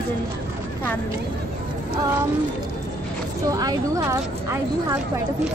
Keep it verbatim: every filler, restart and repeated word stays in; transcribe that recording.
And family. Um, so I do have I do have quite a few.